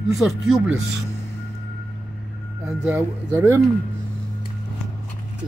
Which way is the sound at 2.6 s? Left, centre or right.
Centre.